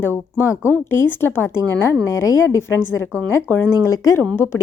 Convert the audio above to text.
இந்த உப்புமாக்கும் டேஸ்ட்டில் பார்த்தீங்கன்னா நிறைய டிஃப்ரென்ஸ் இருக்குங்க. குழந்தைங்களுக்கு ரொம்ப பிடிக்கும்.